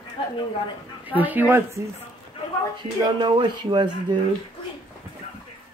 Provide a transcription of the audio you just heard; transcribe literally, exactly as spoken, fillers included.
Let me got it. She, she wants to, she don't know what she wants to do.